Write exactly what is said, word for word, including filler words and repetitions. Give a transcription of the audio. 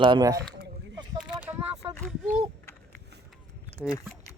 आम्ही. मोठा मासा गुब्बू. ए.